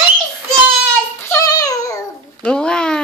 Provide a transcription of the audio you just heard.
Wow.